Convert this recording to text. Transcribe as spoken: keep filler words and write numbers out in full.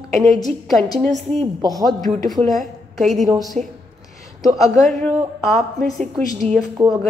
Energy continuously बहुत beautiful है कई दिनों से। तो अगर आप में से कुछ डी एफ को अगर।